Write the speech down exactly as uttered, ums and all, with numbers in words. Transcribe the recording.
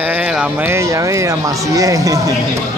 La mella, mira, Maciel.